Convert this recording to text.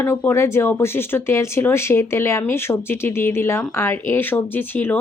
পরে যে অবশিষ্ট তেল ছিল সেই তেলে আমি সবজিটি দিয়ে দিলাম। আর এই সবজি ছিল।